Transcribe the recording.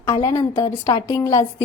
आल्यानंतर स्टार्टिंगलाच.